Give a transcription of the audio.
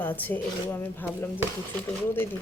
আছে, এগুলো আমি ভাবলাম যে কিছু একটু রোদে দিই।